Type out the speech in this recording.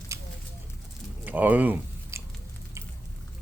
아유.